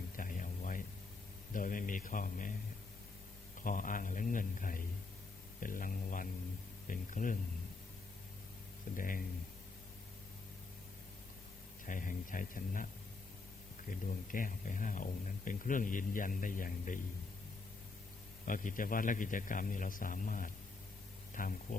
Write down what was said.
ใจเอาไว้ โดยไม่มีข้อแม้ ข้ออ้างและเงื่อนไข เป็นรางวัลเป็นเครื่อง แสดง ชัยแห่งชัยชนะ คือดวงแก้วไปห้าองค์นั้นเป็นเครื่องยืนยันได้อย่างดี ว่ากิจวัตรและกิจกรรมนี้เราสามารถ ทำควบ